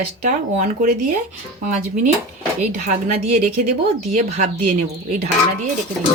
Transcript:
গ্যাসটা অন করে দিয়ে 5 মিনিট এই ঢাকনা দিয়ে রেখে দেবো, দিয়ে ভাপ দিয়ে নেব। এই ঢাকনা দিয়ে রেখে দিই।